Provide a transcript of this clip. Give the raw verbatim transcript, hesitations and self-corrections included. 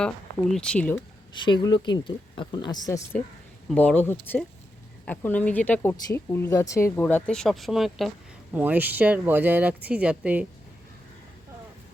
কুল ছিল সেগুলো কিন্তু এখন আস্তে আস্তে বড় হচ্ছে। এখন আমি যেটা করছি, কুল গাছের গোড়াতে সবসময় একটা ময়েশ্চার বজায় রাখছি যাতে।